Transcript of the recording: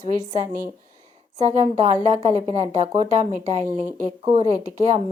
Sweets అని సగం డాల్డా కలిపిన డకోటా మిఠాయిల్ని ఎక్కువ రేటుకే.